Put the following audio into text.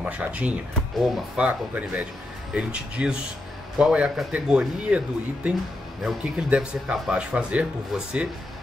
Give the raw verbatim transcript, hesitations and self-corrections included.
Machadinha, ou uma faca, ou um canivete. Ele te diz qual é a categoria do item, né, o que que ele deve ser capaz de fazer por você.